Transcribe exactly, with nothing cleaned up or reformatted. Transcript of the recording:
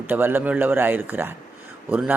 வல்லமையுள்ளவராயிருக்கிறார். ஒரு நாள்.